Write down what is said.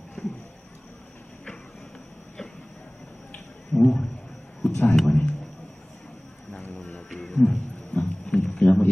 โอ้ ผู้ชายบ่นี่ นั่งลงแล้ว อ่ะ ขยับมาอีก